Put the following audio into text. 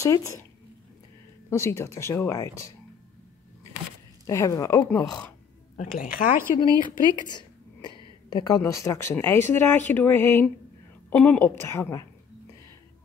Zit, dan ziet dat er zo uit. Daar hebben we ook nog een klein gaatje erin geprikt. Daar kan dan straks een ijzerdraadje doorheen om hem op te hangen.